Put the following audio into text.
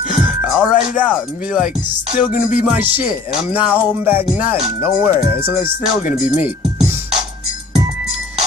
I'll write it out and be like, still gonna be my shit, and I'm not holding back nothing. Don't worry. So that's still gonna be me.